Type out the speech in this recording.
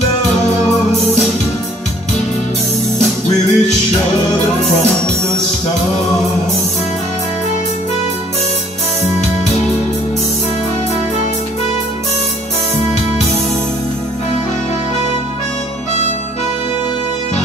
Love with each other from the start.